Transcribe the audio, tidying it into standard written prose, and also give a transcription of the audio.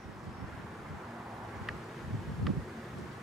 (no speech)